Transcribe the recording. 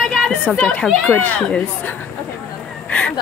The subject, how good she is. Okay, I'm done.